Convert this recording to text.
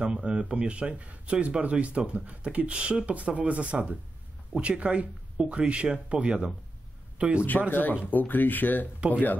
Tam pomieszczeń, co jest bardzo istotne. Takie trzy podstawowe zasady. Uciekaj, ukryj się, powiadom. To jest Uciekaj, bardzo ważne. Ukryj się, powiadom.